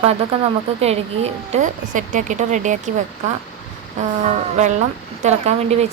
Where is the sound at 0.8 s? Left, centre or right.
Right.